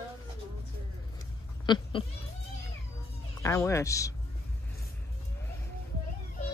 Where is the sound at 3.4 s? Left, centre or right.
Centre.